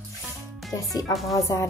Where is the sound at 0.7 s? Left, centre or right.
Left.